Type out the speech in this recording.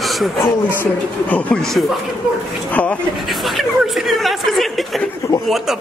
Shit, holy shit. Holy shit. Huh? It fucking works. He didn't even ask us anything. What the